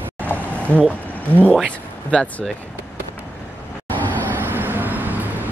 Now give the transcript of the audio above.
What? That's sick.